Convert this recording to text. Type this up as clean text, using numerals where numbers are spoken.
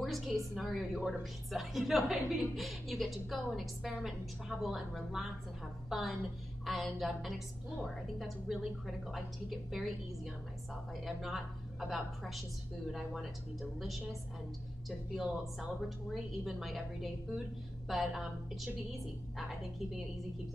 Worst case scenario, you order pizza, you know what I mean? You get to go and experiment and travel and relax and have fun and explore. I think that's really critical. I take it very easy on myself. I am not about precious food. I want it to be delicious and to feel celebratory, even my everyday food, but it should be easy. I think keeping it easy keeps